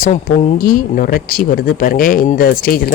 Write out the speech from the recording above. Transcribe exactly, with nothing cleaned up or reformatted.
பொங்கி நுரைச்சி வருது பாருங்கள். இந்த ஸ்டேஜில்.